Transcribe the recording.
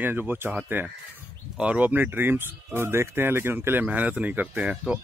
हैं जो वो चाहते हैं, और वो अपनी ड्रीम्स देखते हैं लेकिन उनके लिए मेहनत नहीं करते हैं। तो।